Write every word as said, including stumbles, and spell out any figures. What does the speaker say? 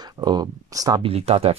uh, stabilitatea.